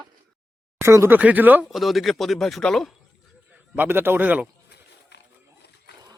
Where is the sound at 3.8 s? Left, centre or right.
Right.